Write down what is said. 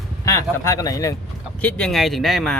อ่ะสัมภาษณ์กันหน่อยนิดนึงคิดยังไงถึงได้มา